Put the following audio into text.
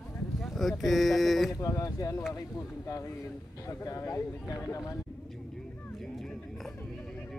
Oke. Si anu Arifun, Singkarin, Singkarin naman.